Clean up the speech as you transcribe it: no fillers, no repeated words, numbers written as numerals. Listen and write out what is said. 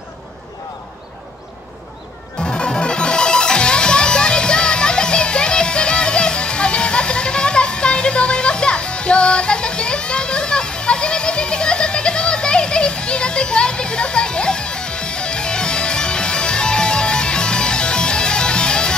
皆さんこんにちは、私たちジェネシスガールです。初めましての方がたくさんいると思いますが、今日私たちジェネシスガールズのこと初めて知ってくださった方もぜひぜひ好きになって帰ってくださいね。